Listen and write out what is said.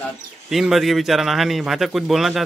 3 बज के बेचारा नहा नहीं। भांचा कुछ बोलना चाहते?